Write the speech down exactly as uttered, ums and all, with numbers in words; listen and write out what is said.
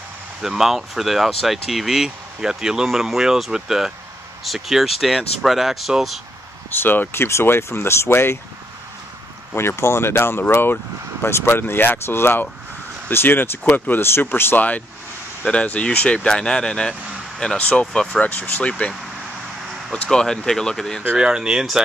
The mount for the outside T V. You got the aluminum wheels with the secure stance spread axles, so it keeps away from the sway when you're pulling it down the road by spreading the axles out. This unit's equipped with a super slide that has a U-shaped dinette in it and a sofa for extra sleeping. Let's go ahead and take a look at the inside. Here we are in the inside.